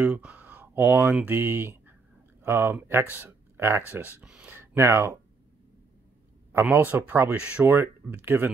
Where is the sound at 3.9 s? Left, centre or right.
Right.